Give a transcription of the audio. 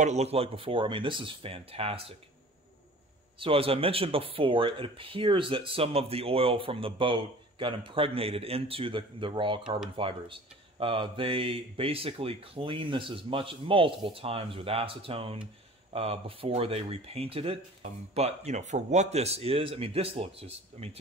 What it looked like before. I mean, this is fantastic. So as I mentioned before, it appears that some of the oil from the boat got impregnated into the raw carbon fibers. They basically cleaned this multiple times with acetone before they repainted it. But, you know, for what this is, I mean, this looks just, I mean,